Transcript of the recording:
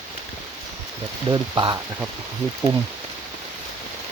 แบบเดินป่านะครับ มีปุ่ม